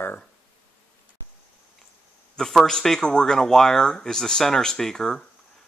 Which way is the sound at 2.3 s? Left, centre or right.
Centre.